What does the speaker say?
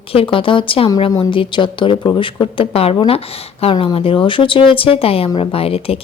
দুঃখের কথা হচ্ছে আমরা মন্দির চত্বরে প্রবেশ করতে পারবো না, কারণ আমাদের অসুচ রয়েছে, তাই আমরা বাইরে থেকে।